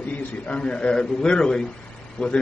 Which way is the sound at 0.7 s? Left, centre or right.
Centre.